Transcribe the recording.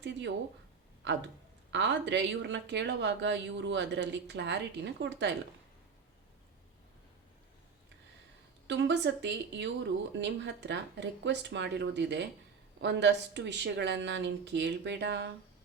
ಇದೆಯೋ ಅದು. ಆದರೆ ಇವ್ರನ್ನ ಕೇಳುವಾಗ ಇವರು ಅದರಲ್ಲಿ ಕ್ಲಾರಿಟಿನ ಕೊಡ್ತಾ ಇಲ್ಲ. ತುಂಬ ಸತಿ ಇವರು ನಿಮ್ಮ ಹತ್ರ ರಿಕ್ವೆಸ್ಟ್ ಮಾಡಿರೋದಿದೆ, ಒಂದಷ್ಟು ವಿಷಯಗಳನ್ನು ನೀನು ಕೇಳಬೇಡ.